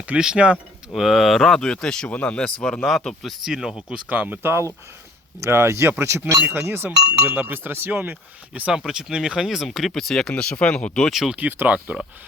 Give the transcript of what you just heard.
Клішня. Радує те, що вона не сварна, тобто з цільного куска металу. Є причіпний механізм, він на бистросйомі, і сам причіпний механізм кріпиться, як і на Шифенгу, до чулків трактора.